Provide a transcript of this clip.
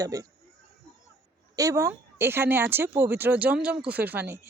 যাবে। এবং এখানে আছে পবিত্র জমজম কূপের পানি।